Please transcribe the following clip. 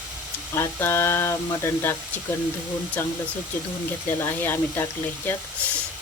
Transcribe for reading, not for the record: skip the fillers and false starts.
आता मटण टाक, चिकन धुवून चांगलं स्वच्छ धुवून घेतलेलं आहे आम्ही, टाकलं ह्याच्यात.